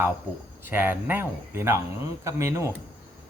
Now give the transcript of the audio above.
าวปุ Channel พี่น้องกับเมนู